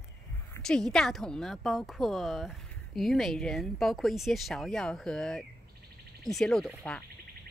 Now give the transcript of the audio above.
这一大桶呢，包括虞美人，包括一些芍药和一些漏斗花。